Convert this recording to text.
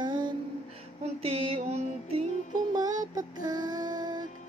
Unti-unting pumapatak.